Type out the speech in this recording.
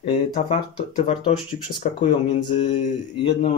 Te wartości przeskakują między jedną